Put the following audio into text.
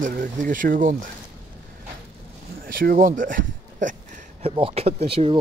Det ligger 20. 20. Bakat den 20.